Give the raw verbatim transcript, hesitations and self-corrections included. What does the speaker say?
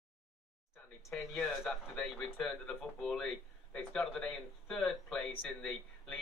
Ten years after they returned to the Football League. They started the day in third place in the league.